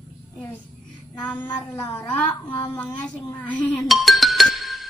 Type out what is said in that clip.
Terus nomor loro ngomongnya sing main.